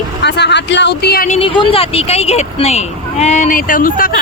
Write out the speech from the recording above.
असा हात लावती आणि निघून जाती, काही घेत नाही. नाही तर नुसता.